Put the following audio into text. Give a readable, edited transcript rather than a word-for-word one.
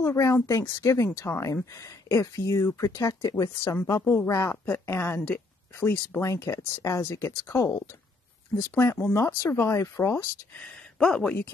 Around Thanksgiving time if you protect it with some bubble wrap and fleece blankets as it gets cold. This plant will not survive frost, but what you